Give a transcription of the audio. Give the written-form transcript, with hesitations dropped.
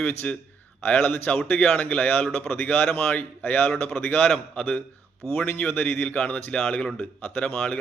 വെച്ച് അയാളത് ചവിട്ടുകയാണെങ്കിൽ അയാളുടെ പ്രതികാരം അത് പൂവണിഞ്ഞു എന്ന രീതിയിൽ കാണുന്ന ചില ആളുകളുണ്ട്. അത്തരം ആളുകൾ.